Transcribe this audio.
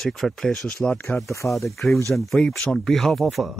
Secret places, Lord God the Father grieves and weeps on behalf of us.